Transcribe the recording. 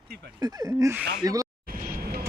এগুলো।